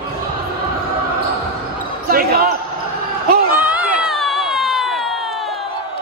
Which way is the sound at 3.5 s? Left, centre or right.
Centre.